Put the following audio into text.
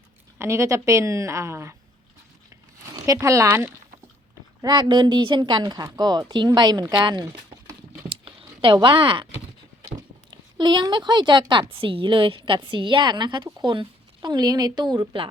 อันนี้ก็จะเป็น เพชรพันล้าน รากเดินดีเช่นกันค่ะ ก็ทิ้งใบเหมือนกัน แต่ว่า เลี้ยงไม่ค่อยจะกัดสีเลย กัดสียากนะคะ ทุกคนต้องเลี้ยงในตู้หรือเปล่า